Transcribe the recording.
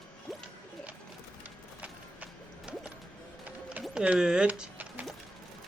Evet.